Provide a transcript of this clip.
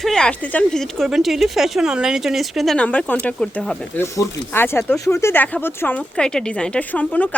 আসতে চান ভিজিট করবেন টিউলিপ ফ্যাশন, অনলাইনের জন্য স্ক্রিনে নাম্বার কন্ট্যাক্ট করতে হবে। এটা 4 পিস। আচ্ছা, তো শুরুতে দেখাবো চমৎকার একটা ডিজাইন, এটা সম্পূর্ণ।